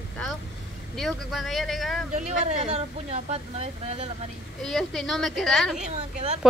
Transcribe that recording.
Dijo que cuando ella llegara, yo le iba a regalar los puños a Pato una vez, regalé la amarilla. Y no me quedaron.